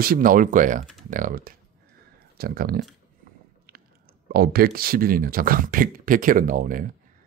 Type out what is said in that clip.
90 나올 거예요. 내가 볼 때. 잠깐만요. 111이네요. 잠깐, 100캐럿 나오네요.